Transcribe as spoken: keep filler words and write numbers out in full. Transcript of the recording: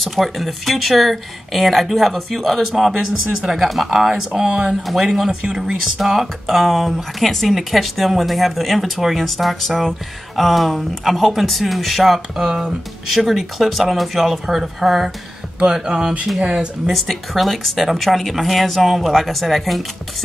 Support in the future. And I do have a few other small businesses that I got my eyes on. I'm waiting on a few to restock. Um, I can't seem to catch them when they have the inventory in stock, so um, I'm hoping to shop um, Sugarity Clips. I don't know if y'all have heard of her, but um, she has Mystic Acrylics that I'm trying to get my hands on, but like I said, I can't